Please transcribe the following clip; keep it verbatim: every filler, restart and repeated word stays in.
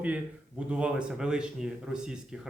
Будувалися величні російські храми.